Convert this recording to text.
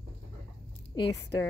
Easter.